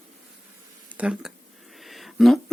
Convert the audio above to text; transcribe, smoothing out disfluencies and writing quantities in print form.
Так. Ну,